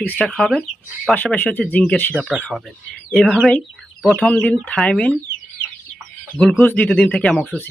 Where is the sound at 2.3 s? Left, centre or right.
Centre.